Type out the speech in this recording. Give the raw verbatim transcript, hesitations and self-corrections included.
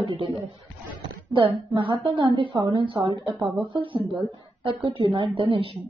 Everyday life. Then, Mahatma Gandhi found in salt a powerful symbol that could unite the nation.